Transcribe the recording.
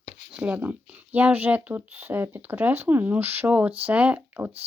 Слідом. Я вже тут підкреслю, ну що оце.